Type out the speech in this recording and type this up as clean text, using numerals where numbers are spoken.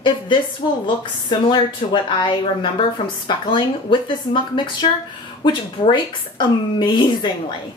If this will look similar to what I remember from speckling with this muck mixture, which breaks amazingly.